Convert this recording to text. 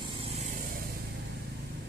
(no speech)